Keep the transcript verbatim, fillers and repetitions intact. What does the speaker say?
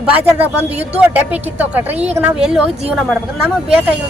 ಬಾಜಾರ್ದಾಗ ಬಂದು ಇದ್ದು ಡಬ್ಬಿ ಕಿತ್ತೋಕಟ್ರೆ ಈಗ ನಾವು ಎಲ್ಲಿ ಹೋಗಿ ಜೀವನ ಮಾಡ್ಬೇಕು? ನಮಗೆ ಬೇಕಾಗಿಲ್ಲ.